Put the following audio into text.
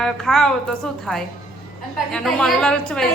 ખાઓ તો શું થાય? એનું મન લલચવાઈ.